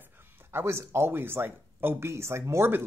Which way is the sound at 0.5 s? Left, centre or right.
Right.